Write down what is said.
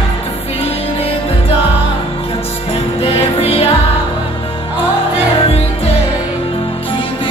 The feeling in the dark and spend every hour of every day keeping.